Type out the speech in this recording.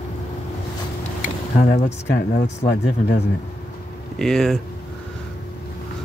Oh, that looks a lot different, doesn't it? Yeah.